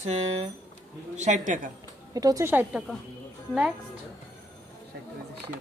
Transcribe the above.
60 টাকা। এটা হচ্ছে 60 টাকা। নেক্সট।